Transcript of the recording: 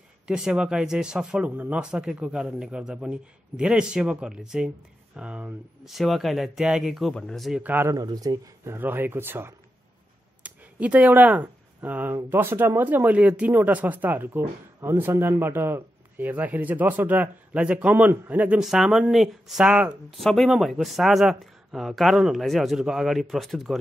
त्यो सेवाकाई चाहिँ सफल हुन नसकेको कारणले गर्दा पनि धेरै सेवकहरूले चाहिँ सेवाकाईलाई त्यागेको भनेर चाहिँ यो कारणहरू चाहिँ रहेको छ। यी त एउटा 10वटा मात्रै मैले यो 3वटा संस्थाहरूको अनुसन्धानबाट हेर्दाखेरि चाहिँ 10वटालाई चाहिँ कमन होइन, एकदम सामान्य सबैमा भएको साझा कारणहरूलाई चाहिँ हजुरहरूको अगाडि प्रस्तुत गरेको।